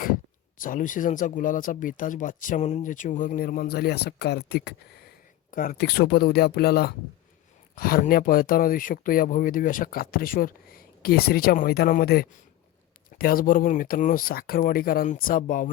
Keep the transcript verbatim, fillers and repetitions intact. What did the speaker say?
चालू सीझनचा गुलालाचा बेताज बादशाह म्हणून ज्याची ओळख निर्माण झाली असा कार्तिक. कार्तिकसोबत उद्या आपल्याला हरण्या पळताना दिसू शकतो या भव्यदिव्य अशा कात्रेश्वर केसरीच्या मैदानामध्ये. त्याचबरोबर मित्रांनो, साखरवाडीकरांचा बावऱ्या.